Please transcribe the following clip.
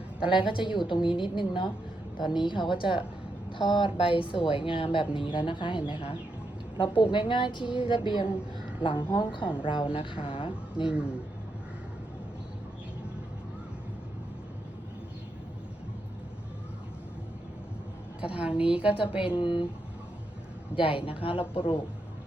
ตอนแรกก็จะอยู่ตรงนี้นิดนึงเนาะ ตอนนี้เขาก็จะทอดใบสวยงามแบบนี้แล้วนะคะ เห็นไหมคะ เราปลูกง่ายๆที่ระเบียงหลังห้องของเรานะคะนี่ กระถางนี้ก็จะเป็น ใหญ่นะคะ เราปลูก